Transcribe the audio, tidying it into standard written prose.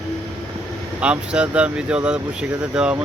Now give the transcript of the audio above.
Amsterdam videoları bu şekilde devamı.